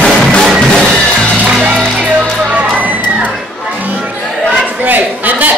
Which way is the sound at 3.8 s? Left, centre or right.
Right.